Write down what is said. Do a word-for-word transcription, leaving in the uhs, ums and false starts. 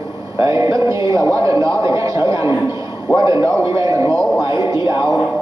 Đấy, tất nhiên là quá trình đó thì các sở ngành, quá trình đó ủy ban thành phố phải chỉ đạo.